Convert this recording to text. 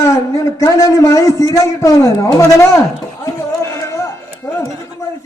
ನಿನ್ನ ಕಣ್ಣ ನಿಮ್ಮ ಆಯಿ ಸೀರೆಯಾಗಿಟ್ಟವನ ನಾವು ಮಗನ.